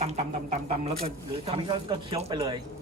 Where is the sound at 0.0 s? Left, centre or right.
Centre.